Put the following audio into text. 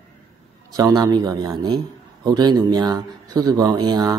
ကျောင်းသားမိဘများနှင့် အုပ်ထိန်းသူများ စုစုပေါင်းအင်အား။